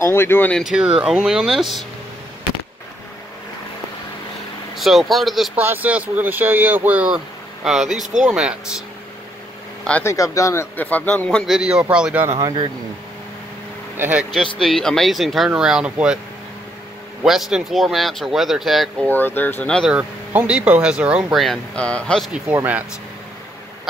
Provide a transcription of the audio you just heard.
Only doing interior only on this. So part of this process, we're going to show you where these floor mats, I think I've done it, if I've done one video, I've probably done 100, and heck, just the amazing turnaround of what Weston floor mats or WeatherTech, or there's another, Home Depot has their own brand, Husky floor mats.